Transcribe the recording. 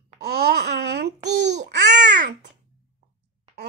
A N T ant.